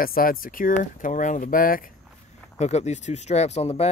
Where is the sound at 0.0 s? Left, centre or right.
Left.